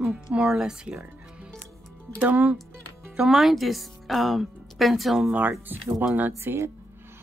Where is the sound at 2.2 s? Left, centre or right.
Right.